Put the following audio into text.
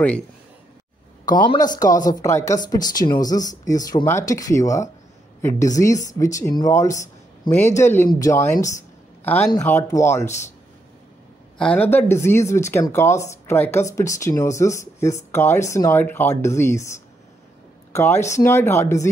Commonest cause of tricuspid stenosis is rheumatic fever, a disease which involves major limb joints and heart valves. Another disease which can cause tricuspid stenosis is carcinoid heart disease. Carcinoid heart disease.